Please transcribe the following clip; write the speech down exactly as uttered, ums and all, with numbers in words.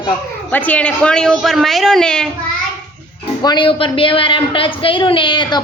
પછી એણે કોણી ઉપર માર્યો ને, કોણી ઉપર બે વાર આમ ટચ કર્યું ને તો.